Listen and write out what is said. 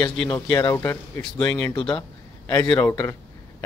Nokia router, it's going into the EdgeRouter.